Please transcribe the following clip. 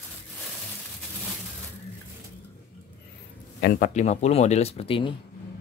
N450 modelnya seperti ini.